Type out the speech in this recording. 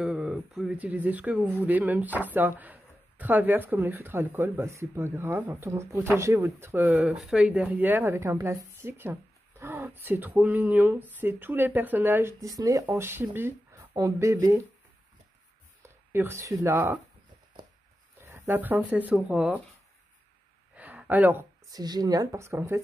Vous pouvez utiliser ce que vous voulez, même si ça traverse comme les feutres à alcool, bah c'est pas grave. Tant que vous protégez votre feuille derrière avec un plastique. Oh, c'est trop mignon. C'est tous les personnages Disney en chibi, en bébé. Ursula, la princesse Aurore. Alors, c'est génial parce qu'en fait,